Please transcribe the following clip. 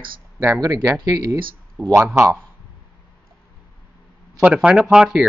That I'm going to get here is 1/2. For the final part here,